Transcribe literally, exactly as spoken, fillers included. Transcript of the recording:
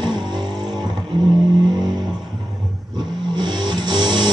(no speech)